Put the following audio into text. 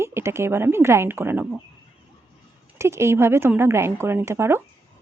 এটাকে এবার আমি গ্রাইন্ড করে নেব। ঠিক এইভাবে তোমরা গ্রাইন্ড করে নিতে পারো।